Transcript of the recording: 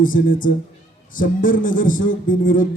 शिवसेनेचं 100 नगरसेवक बिनविरोध.